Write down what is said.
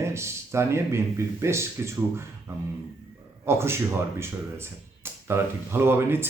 তা নিয়ে বিএনপির বেশ কিছু অখুশি হওয়ার বিষয় রয়েছে। তারা ঠিক ভালোভাবে নিচ্ছে।